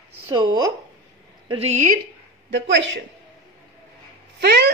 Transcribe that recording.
So, read the question. Fill